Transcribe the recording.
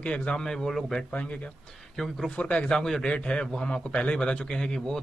के एग्जाम में वो लोग बैठ पाएंगे क्या? क्योंकि ग्रुप 4 का एग्जाम की जो डेट है वो हम आपको पहले ही बता चुके हैं कि वो